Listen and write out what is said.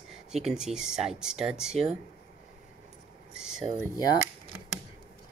So you can see side studs here. So yeah.